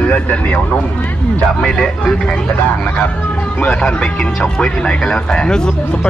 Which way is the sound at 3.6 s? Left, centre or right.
Centre.